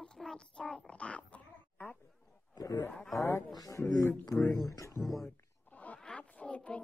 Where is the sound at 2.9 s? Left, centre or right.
Centre.